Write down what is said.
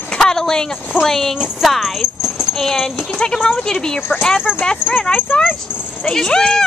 Cuddling, playing size. And you can take him home with you to be your forever best friend, right, Sarge? Say, yeah!